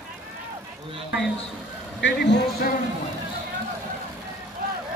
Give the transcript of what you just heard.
Points, 84-7 points.